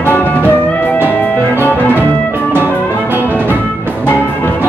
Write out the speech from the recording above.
(no speech)